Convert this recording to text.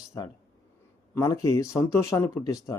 మనకి సంతోషాన్ని పుట్టిస్తాడు.